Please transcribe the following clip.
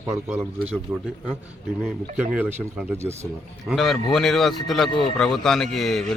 కాపాడుకోవాలనే ఉద్దేశంతో నేను ముఖ్యంగా ఎలక్షన్ కండక్ట్ చేస్తున్నా. అంటే మరి భూ నిర్వాసితులకు ప్రభుత్వానికి.